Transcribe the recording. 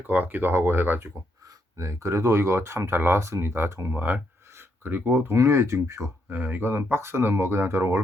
것 같기도 하고 해가지고, 네, 그래도 이거 참 잘 나왔습니다. 정말. 그리고 동료의 증표, 예, 이거는 박스는 뭐 그냥 저런.